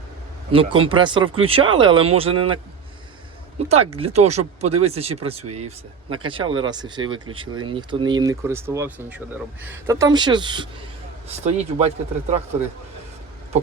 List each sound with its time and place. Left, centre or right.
0.5 s speech: centre
3.7 s speech: centre